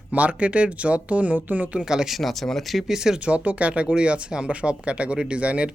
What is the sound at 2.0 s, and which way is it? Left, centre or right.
Speech, centre.